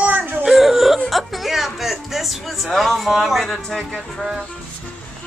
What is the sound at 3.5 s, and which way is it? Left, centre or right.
Speech, centre.